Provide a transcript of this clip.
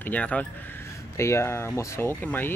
Ở nhà thôi. Thì một số cái máy.